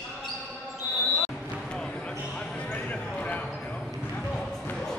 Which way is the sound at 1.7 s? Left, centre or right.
Centre.